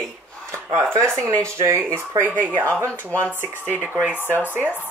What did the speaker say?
Alright, first thing you need to do is preheat your oven to 160 degrees Celsius.